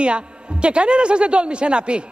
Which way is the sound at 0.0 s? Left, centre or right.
Right.